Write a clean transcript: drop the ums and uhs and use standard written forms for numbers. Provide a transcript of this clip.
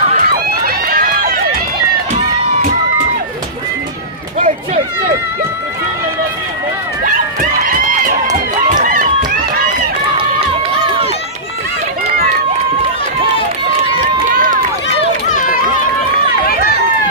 Hey, Chase, Chase.